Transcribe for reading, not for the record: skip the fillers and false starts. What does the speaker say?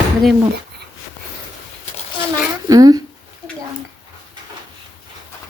Lagay mo. Mama. Hmm? Lang.